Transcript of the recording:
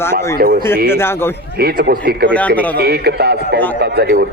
मागच्या वर्षी हीच कुस्ती कमीत कमी 1 तास 0.75 तास झाली होती.